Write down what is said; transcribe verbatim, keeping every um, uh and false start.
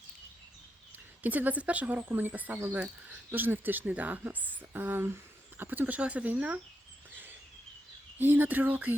В кінці двадцять першого року мені поставили дуже невтішний діагноз, а потім почалася війна, і на три роки.